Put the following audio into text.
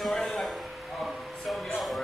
Already like, sell me out.